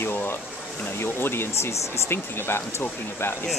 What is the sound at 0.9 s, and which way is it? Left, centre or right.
Speech, left.